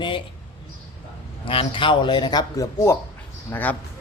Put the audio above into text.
นี่ งานเข้าเลยนะครับ เกือบอ้วกนะครับ